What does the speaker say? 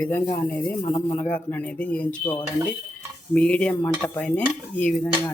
విధంగా అనేది మనం మునగాకును అనేది వేయించుకోవాలండి. మీడియం మంట పైనే ఈ విధంగా.